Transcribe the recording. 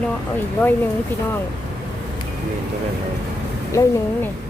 เนาะเอ้ย100พี่น้อง นี่ตัวนั้นเลย 100เนี่ย